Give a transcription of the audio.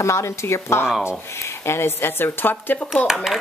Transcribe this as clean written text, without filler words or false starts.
Come out into your pot. Wow. And it's a typical American.